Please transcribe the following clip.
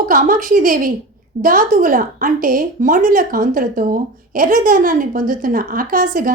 కామాక్షిదేవి, ధాతువుల అంటే మణుల కాంతులతో ఎర్రదానాన్ని పొందుతున్న ఆకాశ.